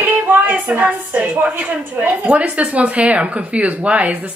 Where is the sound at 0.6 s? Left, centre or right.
Right.